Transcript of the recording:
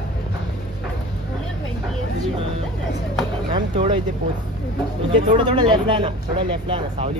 Only on 28th. Ma'am, थोडं इथे पोच, इथे थोडं थोडं लेफ्टला आहे ना, थोडं लेफ्टला आहे ना, सावली.